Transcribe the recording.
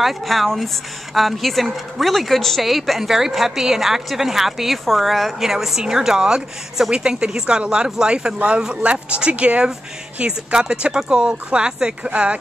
Pounds. He's in really good shape and very peppy and active and happy for a senior dog. So we think that he's got a lot of life and love left to give. He's got the typical classic